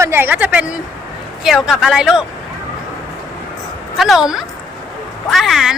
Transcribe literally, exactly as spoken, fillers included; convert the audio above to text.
ส่วนใหญ่ก็จะเป็นเกี่ยวกับอะไรลูก ขนม อาหาร